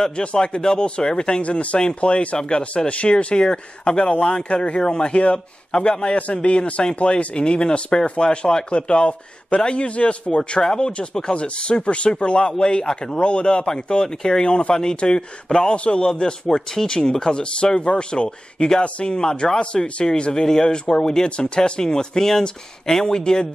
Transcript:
Up just like the double, so everything's in the same place. I've got a set of shears here. I've got a line cutter here on my hip. I've got my SMB in the same place and even a spare flashlight clipped off. But I use this for travel just because it's super, super lightweight. I can roll it up. I can throw it in the carry-on if I need to. But I also love this for teaching because it's so versatile. You guys seen my dry suit series of videos where we did some testing with fins and we did